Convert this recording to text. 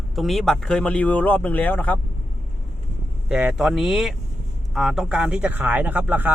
ตรงนี้บัตรเคยมารีวิวรอบหนึ่งแล้วนะครับ แต่ตอนนี้ ต้องการที่จะขายนะครับ ราคา